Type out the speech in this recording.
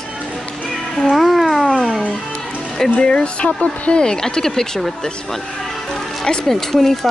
Wow. And there's Peppa Pig. I took a picture with this one. I spent 25.